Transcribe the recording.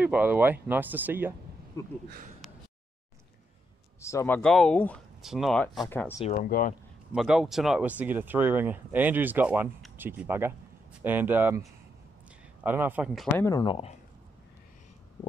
By the way, nice to see you. So my goal tonight, I can't see where I'm going. My goal tonight was to get a three ringer. Andrew's got one, cheeky bugger. And I don't know if I can claim it or not.